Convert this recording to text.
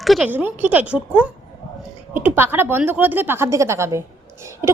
কি চাইছো তুমি? কি চাইছো ছুটকু? একটু পাখাটা বন্ধ করে দিলে পাখার দিকে তাকাবে। একটু।